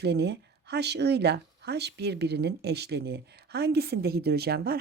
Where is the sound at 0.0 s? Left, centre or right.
Right.